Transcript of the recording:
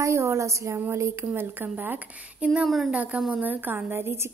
Hi all, അസ്സലാമു അലൈക്കും, welcome back. ഇന്ന് നമ്മൾ ഉണ്ടാക്കാൻ പോകുന്നത് കാന്താരി.